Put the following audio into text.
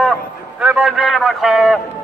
Emmanuel Macron.